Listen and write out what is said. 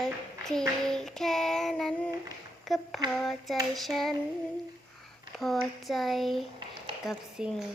ทีแค่นั้นก็พอใจฉัน พอใจ กับสิ่ง